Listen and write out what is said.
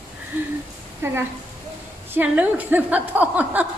看看，先肉给它把倒了。